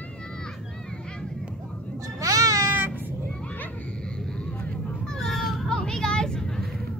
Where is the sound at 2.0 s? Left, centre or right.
Right.